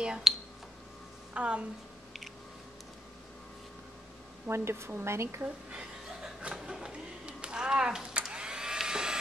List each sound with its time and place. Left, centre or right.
0.0 s speech: centre
1.3 s a woman's voice: centre
4.5 s speech: right
5.7 s chuckle: centre